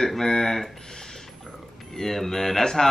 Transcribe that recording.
Man. Yeah, man. That's how.